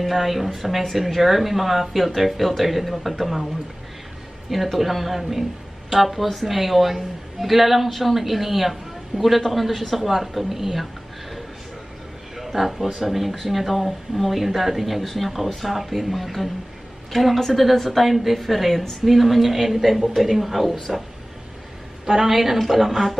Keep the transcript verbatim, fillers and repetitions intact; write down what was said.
Na yung sa Messenger, may mga filter-filter din, di ba, pag tumawag. Inuto lang namin. Tapos ngayon, bigla lang siyang nag-iniyak. Gulat ako, nandun siya sa kwarto, umiiyak. Tapos sabi niya gusto niya daw umuwi yung daddy niya, gusto niya kausapin, mga ganun. Kaya lang kasi dahil sa time difference, hindi naman niya anytime po pwedeng makausap. Parang ngayon ano pa lang ata.